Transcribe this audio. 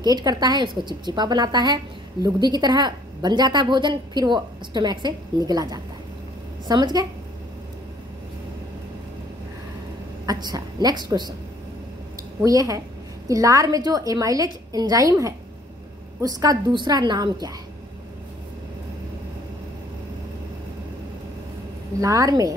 करता है, उसको चिपचिपा बनाता है, लुगदी की तरह बन जाता है भोजन, फिर वो स्टमक से निगला जाता है। समझ गए? अच्छा, नेक्स्ट क्वेश्चन वो ये है कि लार में जो एमाइलेज एंजाइम है उसका दूसरा नाम क्या है? लार में।